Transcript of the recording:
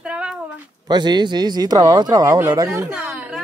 Trabajo, va. Pues sí, trabajo es trabajo, la verdad que sí.